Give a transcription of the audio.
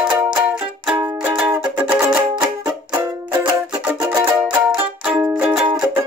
(no speech)